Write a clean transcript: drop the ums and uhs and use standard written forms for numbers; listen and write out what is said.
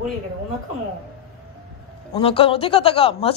やけどお腹も。お腹の出方がマジ。